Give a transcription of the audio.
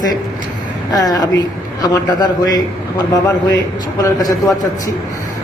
আমি আমার দাদার হয়ে, আমার বাবার হয়ে সকলের কাছে দোয়া চাচ্ছি।